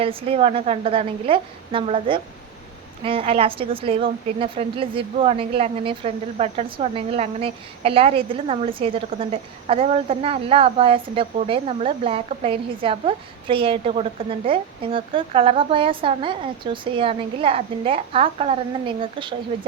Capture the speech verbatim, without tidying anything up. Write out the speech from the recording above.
സ്ലീവാണ് കണ്ടതാണെങ്കിൽ നമ്മളത് എലാസ്റ്റിക് സ്ലീവും പിന്നെ ഫ്രണ്ടിൽ സിബും ആണെങ്കിൽ അങ്ങനെ, ഫ്രണ്ടിൽ ബട്ടൺസും ആണെങ്കിൽ അങ്ങനെ എല്ലാ രീതിയിലും നമ്മൾ ചെയ്തെടുക്കുന്നുണ്ട്. അതേപോലെ തന്നെ എല്ലാ അബായാസിന്റെ കൂടെ നമ്മൾ ബ്ലാക്ക് പ്ലെയിൻ ഹിജാബ് ഫ്രീ ആയിട്ട് കൊടുക്കുന്നുണ്ട്. നിങ്ങൾക്ക് കളർ അബായാസാണ് ചൂസ് ചെയ്യുകയാണെങ്കിൽ അതിന്റെ ആ കളർ തന്നെ നിങ്ങൾക്ക്.